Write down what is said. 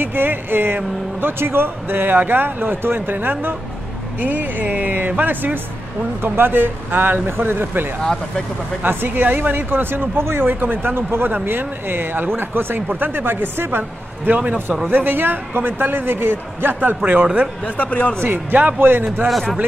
Que dos chicos de acá los estuve entrenando y van a exhibir un combate al mejor de tres peleas. Ah, perfecto, perfecto. Así que ahí van a ir conociendo un poco y yo voy a ir comentando un poco también algunas cosas importantes para que sepan de Omen of Sorrow. Desde ya, comentarles de que ya está el pre-order. Ya está pre-order. Sí, ya pueden entrar a su